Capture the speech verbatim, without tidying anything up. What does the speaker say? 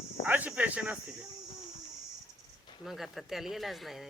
अशी फॅशन असते का? मग आता त्याला इलाज नाही.